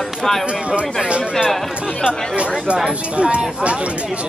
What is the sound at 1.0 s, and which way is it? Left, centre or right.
Speech, right.